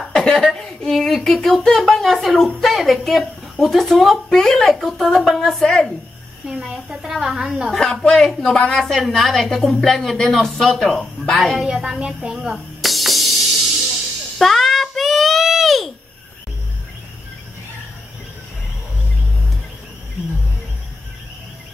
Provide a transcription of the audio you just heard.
¿Y qué ustedes van a hacer ustedes? ¿Qué? Ustedes son unos piles, ¿qué ustedes van a hacer? Mi mamá está trabajando. Ah, pues, no van a hacer nada. Este cumpleaños es de nosotros. Bye. Pero yo también tengo. ¡Papi!